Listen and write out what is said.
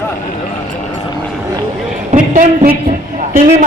Fit and fit. तुम्ही.